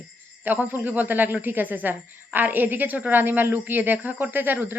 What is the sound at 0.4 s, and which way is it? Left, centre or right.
Speech, right.